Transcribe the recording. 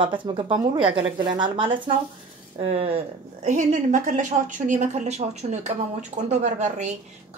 ምግብ በሙሉ ያገለግለናል ማለት ነው። ይህንን የመከለሻዎቹን ቅመሞች ቆንዶ በርበሬ።